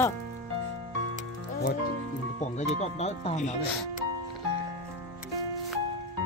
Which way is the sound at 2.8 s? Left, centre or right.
Left.